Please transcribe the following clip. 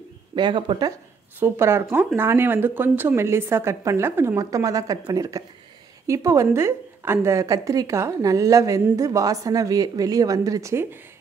வேக போட்டால் சூப்பராக இருக்கும். நானே வந்து கொஞ்சம் மெல்லிசாக கட் பண்ணல, கொஞ்சம் மொத்தமாக தான் கட் பண்ணியிருக்கேன். இப்போ வந்து அந்த கத்திரிக்காய் நல்லா வெந்து வாசனை வெளியே வந்துருச்சு.